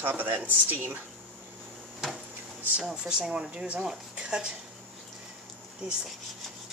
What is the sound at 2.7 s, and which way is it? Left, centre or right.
Speech, right.